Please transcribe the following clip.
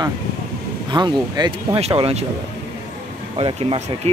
Rango, é tipo um restaurante, galera. Olha que massa aqui.